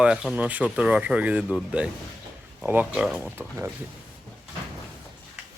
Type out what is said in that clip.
এখনো 17-18 কেজি দুধ দেয়, অবাক করার মতো গাভী।